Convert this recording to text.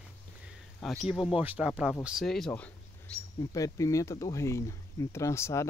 Aqui vou mostrar para vocês, ó, um pé de pimenta do reino, entrançado.